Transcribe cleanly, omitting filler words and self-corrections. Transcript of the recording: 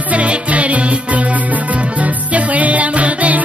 Ser querido. Se fue el amor de